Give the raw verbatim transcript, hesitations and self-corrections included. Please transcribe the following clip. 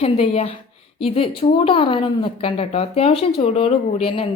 എന്ത് ചെയ്യുക, ഇത് ചൂടാറാനൊന്നും നിൽക്കണ്ട കേട്ടോ. അത്യാവശ്യം ചൂടോട് കൂടി തന്നെ.